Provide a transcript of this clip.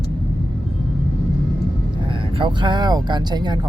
คร่าวๆการใช้งานของ